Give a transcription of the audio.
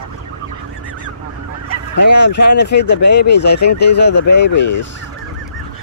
Hang on, I'm trying to feed the babies. I think these are the babies.